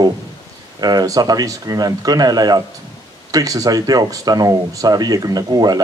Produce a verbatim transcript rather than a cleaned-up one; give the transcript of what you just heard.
Sada viiskümmend kõnelejat. Kõik see sai teoks tänu saja viiekümne kuuele.